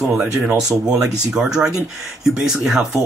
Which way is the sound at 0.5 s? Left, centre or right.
Centre.